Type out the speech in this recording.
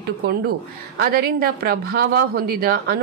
ಇಟ್ಟುಕೊಂಡು ಅದರಿಂದ ಪ್ರಭಾವ ಹೊಂದಿದ.